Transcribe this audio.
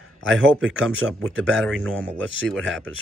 I hope it comes up with the battery normal. Let's see what happens.